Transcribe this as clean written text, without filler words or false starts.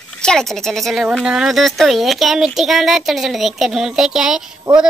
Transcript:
चलो चलो चलो चलो, ओ नो नो दोस्तों ये क्या है मिट्टी का अंदर, चलो चलो देखते ढूंढते क्या है। वो।